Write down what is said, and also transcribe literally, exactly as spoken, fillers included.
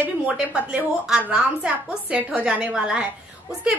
भी मोटे पतले हो आराम से आपको सेट हो जाने वाला है। उसके।